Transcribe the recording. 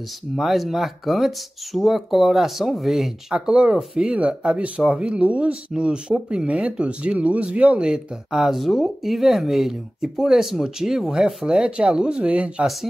Mais marcantes sua coloração verde. A clorofila absorve luz nos comprimentos de luz violeta, azul e vermelho, e por esse motivo reflete a luz verde. Assim,